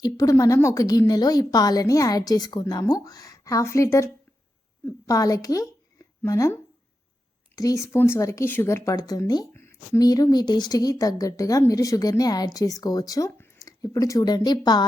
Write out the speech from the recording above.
ఇప్పుడు మనం ఒక గిన్నెలో ఈ పాలని యాడ్ చేసుకుందాము. హాఫ్ లీటర్ పాలకి మనం 3 స్పూన్స్ వరకు షుగర్ పడుతుంది. మీరు మీ టేస్ట్కి తగ్గట్టుగా మీరు షుగర్ని యాడ్ చేసుకోవచ్చు. ఇప్పుడు చూడండి,